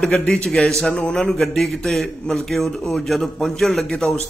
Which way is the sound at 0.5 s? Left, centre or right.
Centre.